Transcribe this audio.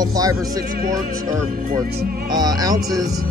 5 or 6 quarts or quarts, ounces.